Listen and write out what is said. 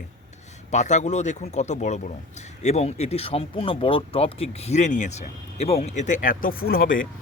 পাতাগুলো দেখুন কত বড় বড়, এবং এটি সম্পূর্ণ বড় টবকে ঘিরে নিয়েছে এবং এতে এত ফুল হবে।